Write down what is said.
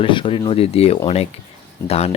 ধলেশ্বরী নদী দিয়ে অনেক ধান।